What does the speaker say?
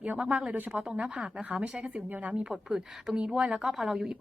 เยอะมากๆเลยโดยเฉพาะตรงหน้าผากนะคะ ไม่ใช่แค่สิวเดียวนะมีผดผื่นตรงนี้ด้วยแล้วก็พอเรายุ